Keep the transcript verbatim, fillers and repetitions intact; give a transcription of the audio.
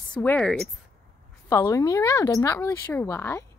Swear it's following me around. I'm not really sure why.